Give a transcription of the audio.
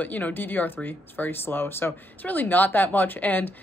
But you know, DDR3 is very slow, so it's really not that much. And